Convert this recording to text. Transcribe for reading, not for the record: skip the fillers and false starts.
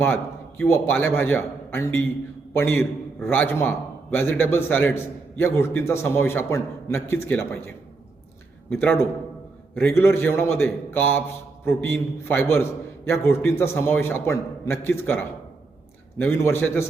भात किंवा पालेभाज्या, अंडी, पनीर, राजमा, व्हेजिटेबल सॅलेड्स या गोष्टींचा समावेश आपण नक्कीच केला पाहिजे. मित्रांनो, रेग्युलर जेवणामध्ये carbs, protein, fibres या गोष्टींचा समावेश आपण नक्कीच करा. नवीन वर्षाच्या.